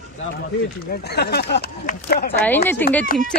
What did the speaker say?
За, энэ ингээд тэмцээн.